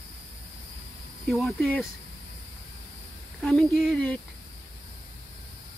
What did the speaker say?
You want this? Come and get it.